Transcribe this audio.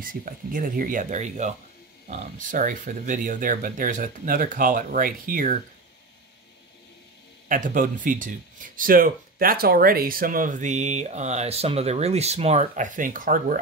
See if I can get it here. Yeah, there you go. Sorry for the video there, but there's another collet right here at the Bowden feed tube. So that's already some of the really smart, I think, hardware.